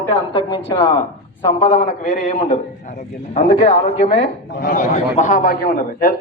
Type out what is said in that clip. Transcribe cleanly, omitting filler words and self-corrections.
అంటే అంతకు మించిన సంపద మనకు వేరే ఏముండదు. అందుకే ఆరోగ్యమే మహాభాగ్యం అన్నారు. హెల్త్.